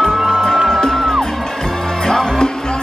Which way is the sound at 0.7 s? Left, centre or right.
Centre.